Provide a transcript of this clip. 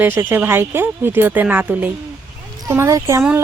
এসেছে ভাইকে ভিডিওতে না তুলেই। তোমাদের কেমন?